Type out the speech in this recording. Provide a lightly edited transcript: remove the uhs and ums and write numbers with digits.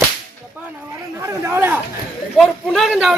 அப்பா, நான் வர நாடகம் தேவல, ஒரு புண்ணாக்கம் தேவல.